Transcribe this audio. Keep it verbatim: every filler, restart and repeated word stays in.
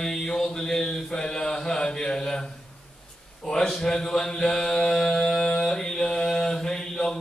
يضلل فلا هادي له. وأشهد أن لا إله إلا.